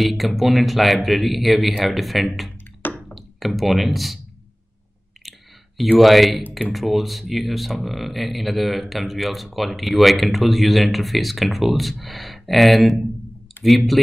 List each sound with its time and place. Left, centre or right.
0.0 s speech: centre
2.8 s music: left
3.2 s speech: centre
5.2 s clicking: centre
5.9 s speech: centre